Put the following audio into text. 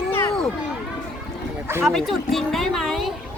ป เอาไปจุดจริงได้ไหม